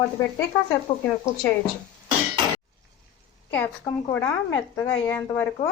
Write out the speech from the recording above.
మూత పెట్టి కాసేపు కుక్ చేయొచ్చు. క్యాప్సికమ్ కూడా మెత్తగా అయ్యేంత వరకు.